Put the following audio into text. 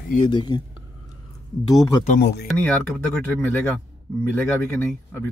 ये देखें धूप ख़त्म हो गई। नहीं यार कब तक कोई ट्रिप मिलेगा, मिलेगा भी कि नहीं अभी।